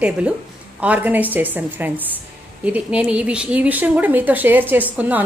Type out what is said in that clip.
Table organise చేశాను friends. ఇది నేను ఈ విషయం కూడా మీతో షేర్ చేసుకుందాం.